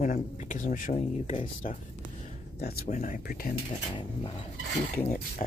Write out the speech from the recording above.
Because I'm showing you guys stuff, that's when I pretend that I'm looking at